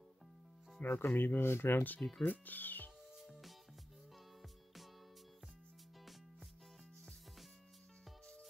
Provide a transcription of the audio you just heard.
Narcomoeba, Drowned Secrets.